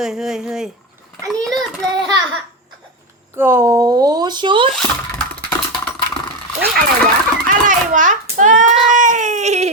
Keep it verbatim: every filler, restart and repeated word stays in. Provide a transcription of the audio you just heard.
ฮ้ยเฮ้ยเฮ้ย อันนี้หลุดเลยอ่ะ Go shoot เอ้ยอะไรวะ อะไรวะ เฮ้ย